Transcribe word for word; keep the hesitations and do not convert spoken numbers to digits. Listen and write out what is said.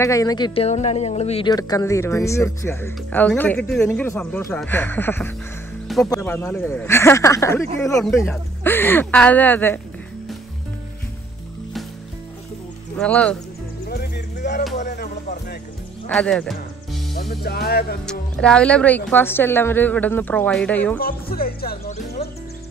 കയ്യിൽ നിന്ന് കിട്ടിയതുകൊണ്ടാണ് ഞങ്ങൾ വീഡിയോ എടുക്കാൻ തീരുമാനിച്ചത്. തീർച്ചയായിട്ടും നിങ്ങളെ കിട്ടിയത് എനിക്കൊരു സന്തോഷമാട്ടോ. ഇപ്പൊ പതിനാല് കെ ഒരു കിലോ ഉണ്ട് ഞാൻ. അതെ അതെ. ഹലോ. അതെ അതെ. രാവിലെ ബ്രേക്ക്ഫാസ്റ്റ് എല്ലാം ഇവിടെ നിന്ന് പ്രൊവൈഡ് ചെയ്യും.